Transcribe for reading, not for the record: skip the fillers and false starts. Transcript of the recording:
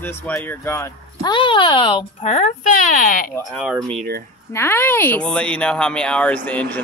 This while you're gone. Oh, perfect. Little hour meter. Nice. So we'll let you know how many hours the engine